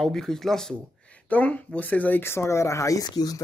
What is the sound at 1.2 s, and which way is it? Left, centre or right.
Speech, left.